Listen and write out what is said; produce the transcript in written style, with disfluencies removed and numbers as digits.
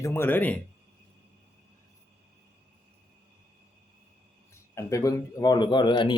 ทุกมื้อเลยนี่ อันไปเบิ่งเว้าหรือก็หรืออันนี้